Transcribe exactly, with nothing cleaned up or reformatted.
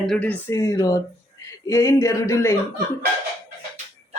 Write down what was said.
রুটির সিরত, এ ইন্ডিয়ার রুটি লেই।